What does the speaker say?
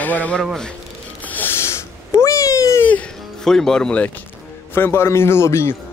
Bora, bora, bora. Ui! Foi embora, moleque. Foi embora o menino lobinho.